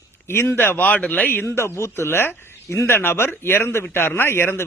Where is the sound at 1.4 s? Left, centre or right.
Left.